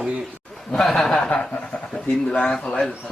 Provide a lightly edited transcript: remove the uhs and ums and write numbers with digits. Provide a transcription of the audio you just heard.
นี้ กฐินเวลาเท่าไหร่